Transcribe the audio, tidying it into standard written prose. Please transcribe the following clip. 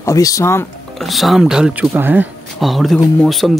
अभी शाम ढल चुका है और देखो मौसम।